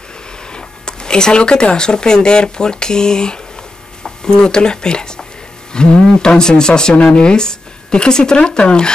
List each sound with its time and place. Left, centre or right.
0.5 s speech: centre